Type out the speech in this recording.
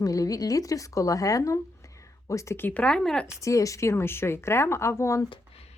мл з колагеном. Ось такий праймер з тієї ж фірми, що і крем Avon.